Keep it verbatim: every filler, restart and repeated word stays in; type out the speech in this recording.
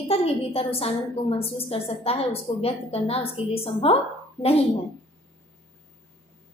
भीतर ही भीतर उस आनंद को महसूस कर सकता है, उसको व्यक्त करना उसके लिए संभव नहीं है।